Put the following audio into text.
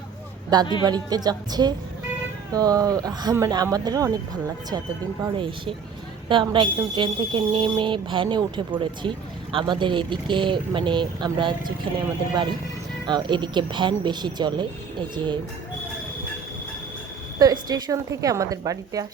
দাদি বাড়িতে যাচ্ছে। তো মানে আমাদেরও অনেক ভালো লাগছে এতদিন পরে এসে। তো আমরা একদম ট্রেন থেকে নেমে ভ্যানে উঠে পড়েছি। আমাদের এদিকে মানে আমরা যেখানে আমাদের বাড়ি, এদিকে ভ্যান বেশি চলে। এই যে তো স্টেশন থেকে আমাদের বাড়িতে।